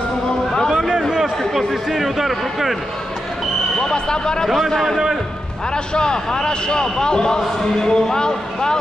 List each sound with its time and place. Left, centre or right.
0.7 s a sound: centre
1.4 s a sound: centre
1.9 s speech: centre
3.8 s speech: centre
4.5 s speech: centre
5.9 s speech: centre